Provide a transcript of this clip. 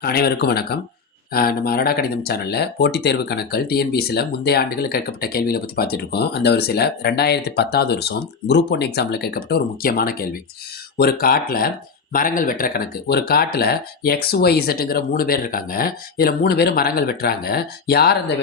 அனைவருக்கும் வணக்கம். நம்ம அரடா கணிதம் சேனலில் போட்டித் தேர்வு கணக்கள் டிஎன்பிஎஸ்சியில் முந்தைய ஆண்டுகளில் கேட்கப்பட்ட கேள்விகளை பற்றி பார்த்துட்டு இருக்கோம். அந்த வரிசையில் 2010வது வருஷம் குரூப் 1 எக்ஸாமில் கேட்கப்பட்ட ஒரு முக்கியமான கேள்வி. ஒரு காட்டில் மரங்கள் வெட்டுற கணக்கு. ஒரு காட்டில் எக்ஸ் ஒய் இசட்டுங்கிற 3 பேர் இருக்காங்க. இதில் 3 பேரும் மரங்கள் வெட்டுறாங்க. யார் அந்த